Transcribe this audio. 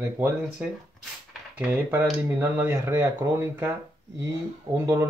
Recuérdense que es para eliminar una diarrea crónica y un dolor.